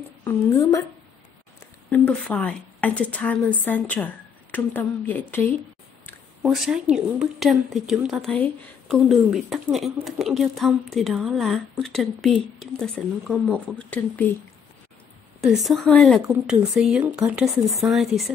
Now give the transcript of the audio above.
Ngứa mắt. Number 5, Entertainment Center, trung tâm giải trí. Quan sát những bức tranh thì chúng ta thấy con đường bị tắc nghẽn, tắc nghẽn giao thông thì đó là bức tranh B. Chúng ta sẽ nói câu 1 của bức tranh B. Từ số 2 là công trường xây dựng, construction site thì sẽ.